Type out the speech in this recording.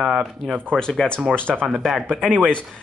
You know, of course, they've got some more stuff on the back. But anyways,